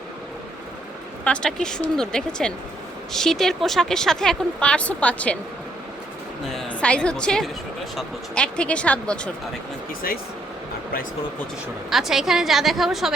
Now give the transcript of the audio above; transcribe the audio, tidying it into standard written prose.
পার্সটা কি সুন্দর দেখেছেন? শীতের পোশাকের সাথে এখন পার্সও পাচ্ছেন। সাইজ হচ্ছে থেকে শুরু করে 7 বছর। 1 থেকে 7 বছর। আর এখানে কি সাইজ? আর প্রাইস পড়বে 2500 টাকা। আচ্ছা, এখানে যা দেখাবো সব।